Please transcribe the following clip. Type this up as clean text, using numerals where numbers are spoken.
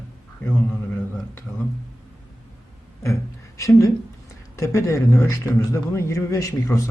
Yoğunluğunu biraz arttıralım. Evet. Şimdi tepe değerini ölçtüğümüzde bunun 25 mikrosaniye.